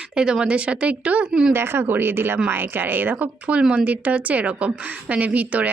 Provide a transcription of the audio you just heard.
তাই তোমাদের সাথে একটু দেখা করিয়ে দিলাম মায়েকে। আর এই দেখো ফুল মন্দিরটা হচ্ছে এরকম, মানে ভিতরে।